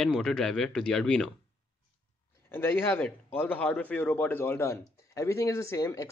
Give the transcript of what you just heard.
Motor driver to the Arduino. And there you have it. All the hardware for your robot is all done. Everything is the same.